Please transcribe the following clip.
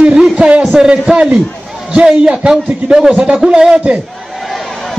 Shirika ya serikali, je, hii ya kaunti kidogo satakula yote?